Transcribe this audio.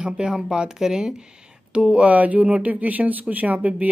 यहाँ पे हम बात करें तो जो नोटिफिकेशंस कुछ यहाँ पे।